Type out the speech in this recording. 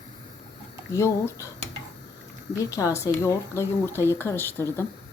Yoğurt, bir kase yoğurtla yumurtayı karıştırdım.